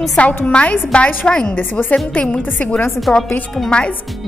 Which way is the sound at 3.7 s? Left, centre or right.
Left.